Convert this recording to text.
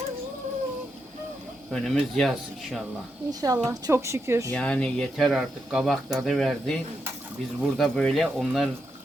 Önümüz yaz inşallah. İnşallah, çok şükür. Yani yeter artık, kabak tadı verdi. Biz burada böyle, onlar.